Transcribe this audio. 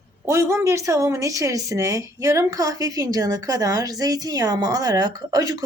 Uygun bir tavamın içerisine yarım kahve fincanı kadar zeytinyağımı alarak acuka